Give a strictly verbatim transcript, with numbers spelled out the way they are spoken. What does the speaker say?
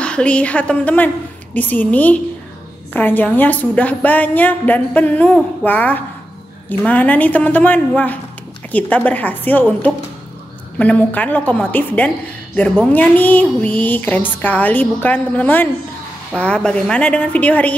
Lihat teman-teman, di sini keranjangnya sudah banyak dan penuh. Wah, gimana nih teman-teman? Wah, kita berhasil untuk menemukan lokomotif dan gerbongnya nih. Wih, keren sekali bukan teman-teman? Wah, bagaimana dengan video hari ini?